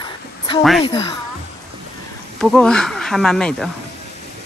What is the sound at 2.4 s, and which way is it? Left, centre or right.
Speech, centre.